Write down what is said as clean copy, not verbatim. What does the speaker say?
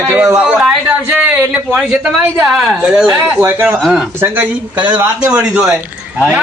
Light આવશે એટલે પાણી છે તમે આવી જા. કદાચ શંકરજી, કદાચ વાત ને વળી જોય. હા.